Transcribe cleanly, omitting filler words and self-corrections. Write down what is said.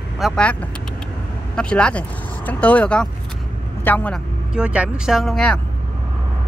Lóc bát nè, nắp xi lát này trắng tươi rồi con, trong rồi nè, chưa chạy nước sơn luôn nha.